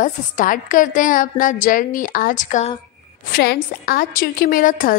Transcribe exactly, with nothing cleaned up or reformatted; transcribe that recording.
बस स्टार्ट करते हैं अपना जर्नी आज का। फ्रेंड्स, आज चूँकि मेरा थर्सडे।